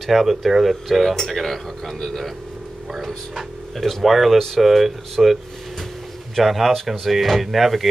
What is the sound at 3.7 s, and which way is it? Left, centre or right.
Speech, centre.